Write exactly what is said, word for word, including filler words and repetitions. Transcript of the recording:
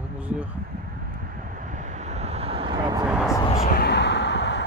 Ruhumuzu kabz eylesin inşallah.